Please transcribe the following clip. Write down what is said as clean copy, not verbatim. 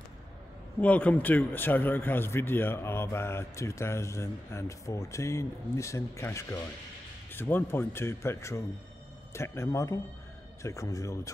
Welcome to Saratoga Cars video of our 2014 Nissan Qashqai. It's a 1.2 petrol Tekna model, so it comes with all the